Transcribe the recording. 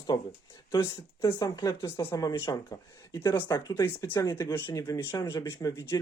To jest ten sam chleb, to jest ta sama mieszanka. I teraz tak, tutaj specjalnie tego jeszcze nie wymieszałem, żebyśmy widzieli.